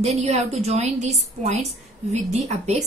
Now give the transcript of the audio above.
Then you have to join these points with the apex.